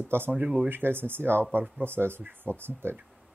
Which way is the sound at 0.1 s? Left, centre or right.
Right.